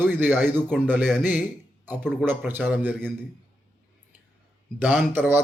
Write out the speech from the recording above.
ఇది 5 కొండలే అని అప్పుడు కూడా ప్రచారం జరిగింది. దాని తర్వాత.